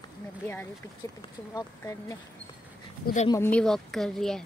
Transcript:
मैं भी आ रही हूँ पीछे पीछे वॉक करने। उधर मम्मी वॉक कर रही है।